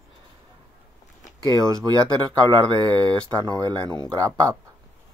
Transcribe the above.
Que os voy a tener que hablar de esta novela en un wrap-up.